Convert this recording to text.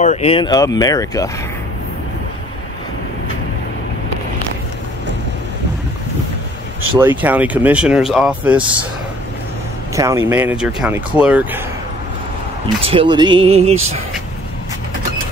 In America. Schley County Commissioner's Office, County Manager, County Clerk, Utilities.